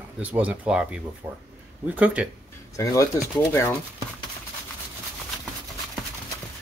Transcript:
This wasn't floppy before. We've cooked it. So I'm going to let this cool down.